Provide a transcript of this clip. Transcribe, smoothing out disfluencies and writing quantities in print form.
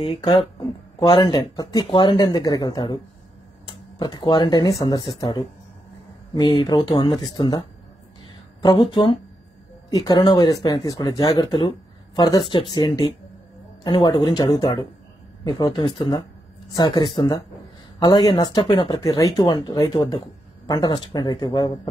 Quarantine, ప్రతి quarantine దగ్గరికి వెళ్తాడు, ప్రతి క్వారంటైన్ని సందర్శిస్తాడు. మీ ప్రభుత్వం అనుమతిస్తుందా? ప్రభుత్వం ఈ కరోనా వైరస్ పైన తీసుకునే జాగ్రత్తలు, ఫర్దర్ స్టెప్స్ ఏంటి అని వాటి గురించి అడుగుతాడు. మీ ప్రభుత్వం ఇస్తుందా, సహకరిస్తుందా? అలాగే నష్టపోయిన ప్రతి రైతు వద్దకు, పంట నష్టపోయిన రైతు.